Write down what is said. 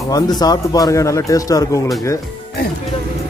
வந்து சாப்பிட்டு பாருங்கள், நல்லா டேஸ்ட்டாக இருக்கும் உங்களுக்கு.